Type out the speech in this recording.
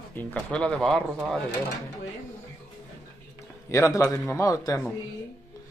Y en cazuela de barro, ah, de veras. Bueno. ¿Y eran de las de mi mamá o usted no? Sí.